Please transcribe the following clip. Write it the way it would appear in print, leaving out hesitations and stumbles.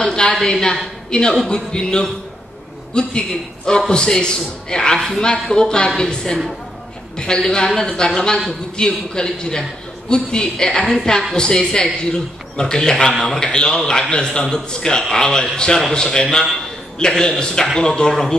Qaadaynaa inaan u gudbino guddiga oo qusayso ee caafimaadka u qaabilsan xildhibaanada baarlamaanka, guddiga ku kala jira, guddi ee arrintan qusaysaa jiro. Marka lixaana, marka xildhibaanada lacag ma haystaan, dad iska waxaa waaye bishaara ku shaqeynaa, lixdeena $3,000 ku.